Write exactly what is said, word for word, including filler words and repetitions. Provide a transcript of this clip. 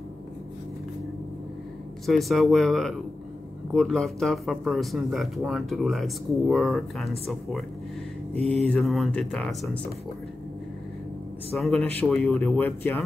So it's a well good laptop for persons that want to do like schoolwork and so forth, easily multitask and so forth. So I'm gonna show you the webcam.